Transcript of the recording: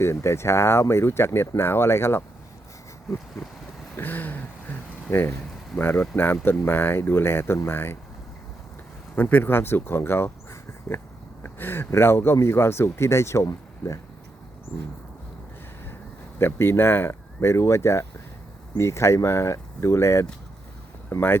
ตื่นแต่เช้าไม่รู้จักเหน็ดหนาวอะไรเขาหรอก มารดน้ำต้นไม้ดูแลต้นไม้ มันเป็นความสุขของเขา เราก็มีความสุขที่ได้ชมนะ แต่ปีหน้าไม่รู้ว่าจะมีใครมาดูแลไม้